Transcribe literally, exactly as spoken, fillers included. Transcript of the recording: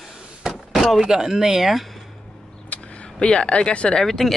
That's all we got in there. But yeah, like I said, everything